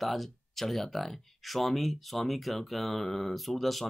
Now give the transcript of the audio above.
ताज चढ़ जाता है। सूरदास स्वामी।